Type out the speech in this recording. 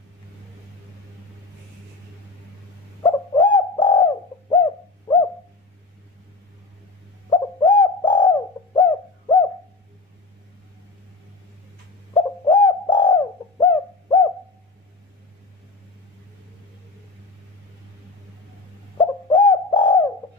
(no speech)